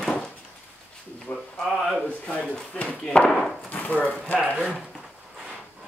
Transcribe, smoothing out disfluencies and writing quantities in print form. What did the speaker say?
This is what I was kind of thinking for a pattern.